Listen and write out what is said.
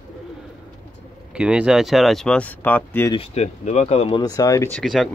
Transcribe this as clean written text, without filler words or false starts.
Kümesi açar açmaz pat diye düştü. Dur bakalım bunun sahibi çıkacak mı?